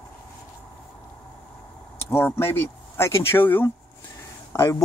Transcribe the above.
Or maybe I can show you. I